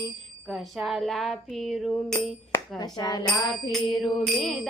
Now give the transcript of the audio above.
कशाला फिरू मी, कशाला फिरू मी.